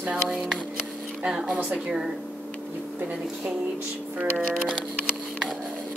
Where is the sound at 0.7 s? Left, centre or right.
Centre.